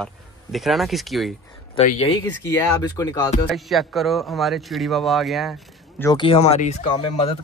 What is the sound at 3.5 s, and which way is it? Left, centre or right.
Speech, centre.